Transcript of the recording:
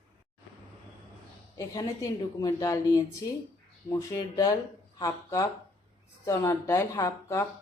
এখানে 3 রকমের ডাল নিয়েছি। মুসুরির ডাল হাফ কাপ, চনার ডাল হাফ কাপ।